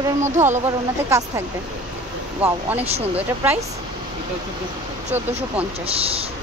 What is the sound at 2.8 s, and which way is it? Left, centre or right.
Speech, right.